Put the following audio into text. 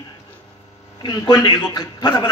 In gwanda ya zo ka fasa.